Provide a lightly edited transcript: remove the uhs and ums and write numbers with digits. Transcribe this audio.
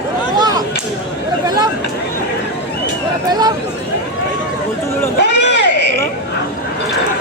పులి!